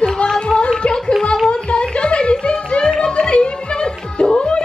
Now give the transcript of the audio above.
くまモン今日くまモン誕生祭2016年意味がどう。